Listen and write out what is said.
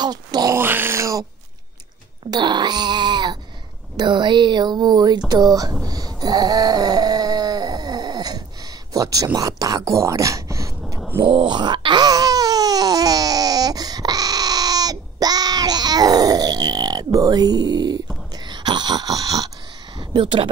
Doeu, doeu muito. Vou te matar agora. Morra. Para. Morri. Meu trabalho.